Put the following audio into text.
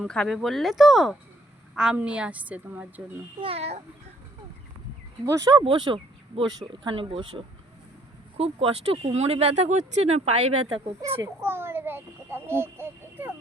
খাবে বললে তো আম নিয়ে আসছে তোমার জন্য। বসো বসো বসো, এখানে বসো। খুব কষ্ট, কোমরে ব্যথা করছে না পায়ে ব্যথা করছে? কোমরে ব্যথা।